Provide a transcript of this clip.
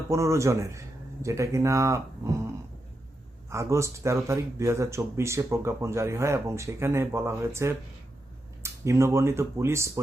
15 জনের, যেটা কিনা আগস্ট 13 তারিখ 2024-এ প্রজ্ঞাপন জারি হয় এবং সেখানে বলা হয়েছে নিম্নবর্ণিত পুলিশ।